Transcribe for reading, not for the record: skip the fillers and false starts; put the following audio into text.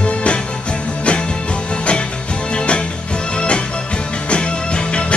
(no speech)